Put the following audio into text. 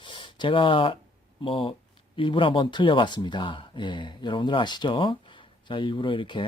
제가 뭐 일부러 한번 틀려봤습니다. 예, 여러분들 아시죠? 자, 일부러 이렇게.